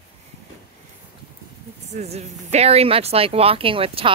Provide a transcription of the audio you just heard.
This is very much like walking with